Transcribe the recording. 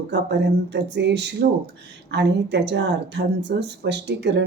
श्लोकापर्यंतचे श्लोक आणि त्याच्या अर्थांचं स्पष्टीकरण.